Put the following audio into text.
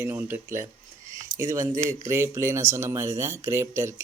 ஒன்று இருக்குல்ல, இது வந்து கிரேப்லேயே நான் சொன்ன மாதிரி தான் கிரேப் டர்க்கி.